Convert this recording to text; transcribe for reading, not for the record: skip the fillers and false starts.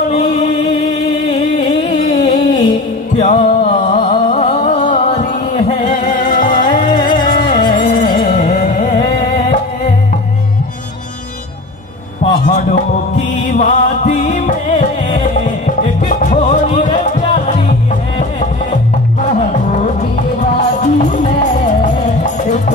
प्यारी है। पहाड़ों की वादी में एक खोली प्यारी है। पहाड़ों की वादी में।